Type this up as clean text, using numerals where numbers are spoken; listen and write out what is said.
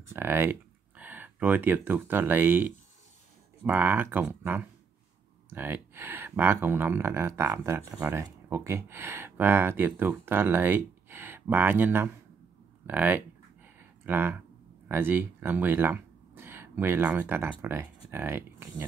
Đấy. Rồi tiếp tục ta lấy 3 cộng 5. Đấy, 3 cộng 5 là 8, ta đặt vào đây. Ok. Và tiếp tục ta lấy 3 nhân 5. Đấy, là gì? Là 15. 15 thì ta đặt vào đây. Đấy, cách nhân.